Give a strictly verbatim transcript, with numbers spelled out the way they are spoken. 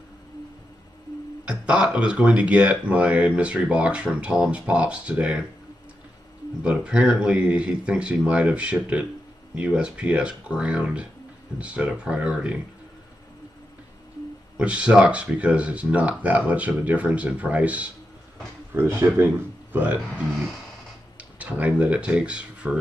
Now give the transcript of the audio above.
I thought I was going to get my mystery box from Tom's Pops today, but apparently he thinks he might have shipped it U S P S ground instead of priority, which sucks because it's not that much of a difference in price for the shipping, but the time that it takes for